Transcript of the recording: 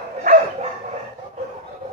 (no speech)